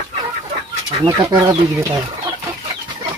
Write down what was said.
Pag nagkapera ka, bibili tayo.